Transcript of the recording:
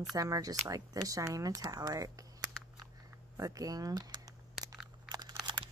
Some are just like the shiny metallic looking.